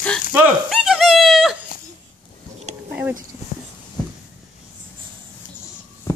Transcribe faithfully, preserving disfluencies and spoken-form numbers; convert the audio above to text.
Boo! Peekaboo! Why would you do that?